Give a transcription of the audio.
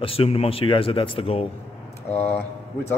Assumed amongst you guys that that's the goal? We talked.